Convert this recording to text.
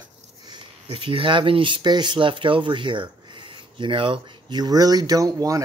If you have any space left over here, you know, you really don't want